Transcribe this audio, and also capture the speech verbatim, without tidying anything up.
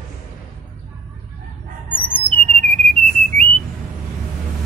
(no speech)